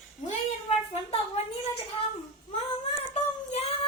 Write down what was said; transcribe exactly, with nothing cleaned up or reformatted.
เมื่อเย็นวันฝนตกวันนี้เราจะทำมาม่าต้มยำ